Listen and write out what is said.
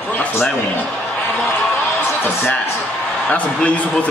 That's what I want. For that. That's a play you're supposed to